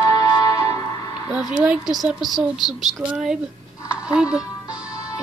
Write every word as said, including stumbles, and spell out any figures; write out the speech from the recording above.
Well, if you like this episode, subscribe.